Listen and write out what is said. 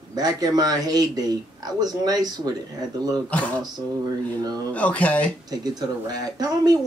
Back in my heyday, I was nice with it. Had the little crossover, you know. Okay. Take it to the rack. Tell me.